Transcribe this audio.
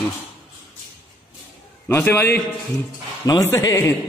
नमस्ते माँ जी, नमस्ते।